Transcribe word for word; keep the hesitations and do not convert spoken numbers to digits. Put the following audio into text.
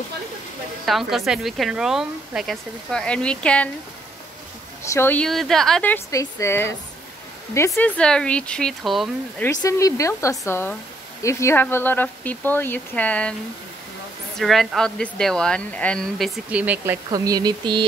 The uncle said we can roam, like I said before, and we can show you the other spaces. This is a retreat home, recently built also. If you have a lot of people, you can rent out this dewan and basically make like community.